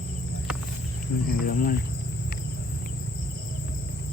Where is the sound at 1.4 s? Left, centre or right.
Left.